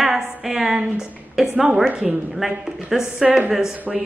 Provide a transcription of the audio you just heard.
Yes, and it's not working. Like, the service for you.